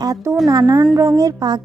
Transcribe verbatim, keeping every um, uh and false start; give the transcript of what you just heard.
এত নানান রঙের পাখি।